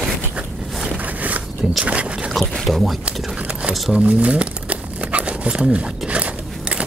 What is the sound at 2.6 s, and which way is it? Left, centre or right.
Speech, centre.